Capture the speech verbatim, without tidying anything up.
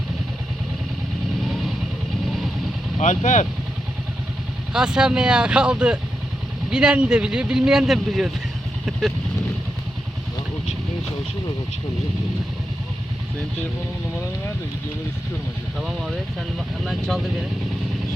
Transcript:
Alper. Kasamaya kaldı. Bilen de biliyor, bilmeyen de biliyor. Ya o çıkmaya çalışıyor, oradan çıkamayacak ki. Senin telefonumun numaranı ver de videoları istiyorum hacı. Tamam abi, sen hemen çaldır beni.